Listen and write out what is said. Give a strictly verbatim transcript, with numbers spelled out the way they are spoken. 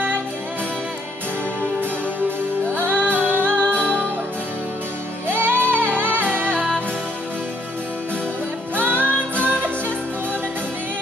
Yeah. Oh, yeah. We're pawns on a chessboard in the